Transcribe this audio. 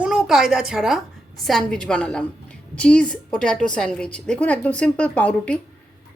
কোনো কায়দা ছাড়া স্যান্ডউইচ বানালাম, cheese potato sandwich. দেখুন, একদম সিম্পল পাউরুটি।